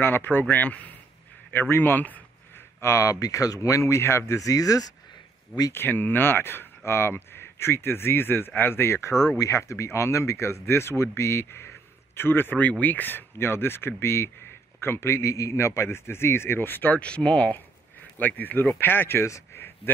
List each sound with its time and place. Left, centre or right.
0.0 s speech: left
2.8 s speech: left
4.3 s speech: left
5.7 s speech: left
17.0 s speech: centre; by 19.6 s left